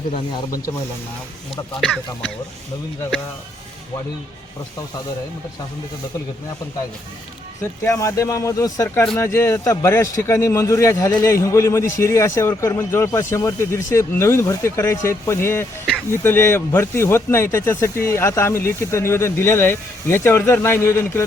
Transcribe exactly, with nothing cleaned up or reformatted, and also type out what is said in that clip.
आणि अर्बनच्या महिलांना मोठा ताण येतो कामावर. नवीन जागा वाढीव प्रस्ताव सादर आहे, मात्र शासन त्याचा दखल घेत नाही. आपण काय घेत नाही? तर त्या माध्यमामधून सरकारनं जे आता बऱ्याच ठिकाणी मंजुरी झालेल्या आहे, हिंगोलीमध्ये शहरी आशा वर्कर म्हणजे जवळपास शंभर ते दीडशे नवीन भरती करायचे आहेत, पण हे इथले भरती होत नाही. त्याच्यासाठी आता आम्ही लिखित निवेदन दिलेलं आहे. याच्यावर जर नाही निवेदन केलं.